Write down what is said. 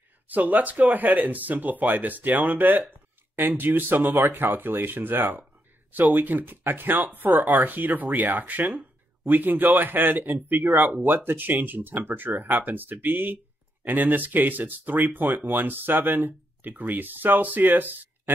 So let's go ahead and simplify this down a bit and do some of our calculations out. So we can account for our heat of reaction. We can go ahead and figure out what the change in temperature happens to be. And in this case, it's 3.17 degrees Celsius.